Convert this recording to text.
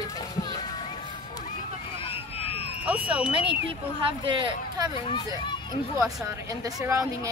Also, many people have their cabins in Vuosaari and the surrounding